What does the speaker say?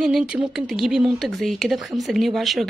ان انت ممكن تجيبي منتج زي كده ب5 جنيه وب10.